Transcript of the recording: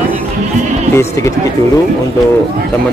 Di sedikit-sedikit dulu untuk teman.